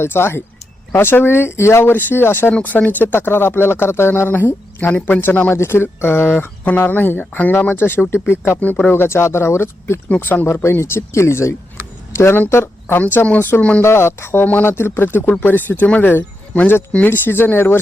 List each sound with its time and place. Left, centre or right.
0.0 s speech: left
2.5 s speech: left
5.5 s speech: left
13.0 s speech: left
13.8 s speech: left
14.4 s speech: left